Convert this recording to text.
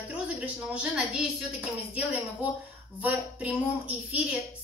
Розыгрыш, но уже, надеюсь, все-таки мы сделаем его в прямом эфире.